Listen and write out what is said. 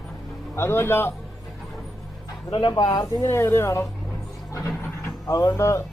അതുമല്ല ഇവിടെ എല്ലാം പാർക്കിങ്ങിന് ഏരിയ വേണം. അതുകൊണ്ട്.